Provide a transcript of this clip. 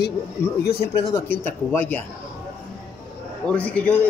Yo siempre he andado aquí en Tacubaya. Ahora sí que yo